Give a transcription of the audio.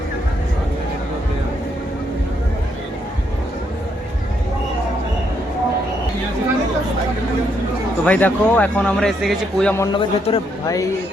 তো ভাই দেখো এখন আমরা এসে গেছি পূজা মণ্ডপের ভেতরে। ভাই।